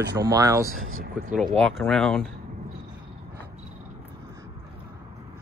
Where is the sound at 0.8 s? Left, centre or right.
Right.